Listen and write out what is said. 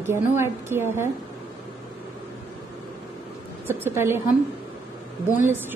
Oregano add किया है। सबसे पहले हम बोनलेस।